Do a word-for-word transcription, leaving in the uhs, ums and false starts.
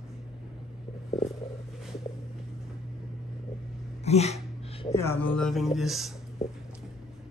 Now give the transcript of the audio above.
Yeah, yeah, I'm loving this.